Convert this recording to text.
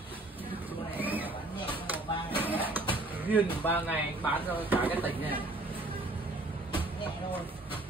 Riêng 3 ngày anh bán cho cả cái tỉnh này. Nhẹ thôi.